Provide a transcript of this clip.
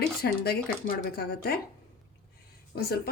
ಸಣ್ಣದಾಗಿ ಕಟ್ ಮಾಡಬೇಕಾಗತ್ತೆ. ಒಂದು ಸ್ವಲ್ಪ.